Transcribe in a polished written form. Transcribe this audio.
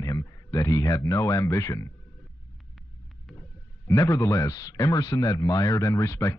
Him that he had no ambition. Nevertheless, Emerson admired and respected.